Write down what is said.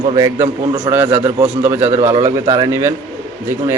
পড়বে একদম 1500 টাকা। যাদের পছন্দ হবে, যাদের ভালো লাগবে তারাই নেবেন। যে কোনো।